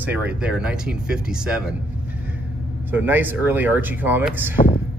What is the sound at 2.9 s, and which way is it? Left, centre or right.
Speech, centre.